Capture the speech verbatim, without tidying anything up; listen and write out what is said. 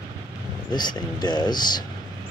What this thing does.